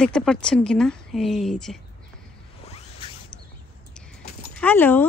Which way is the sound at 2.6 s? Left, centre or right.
Left.